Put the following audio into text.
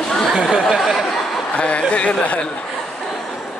일로.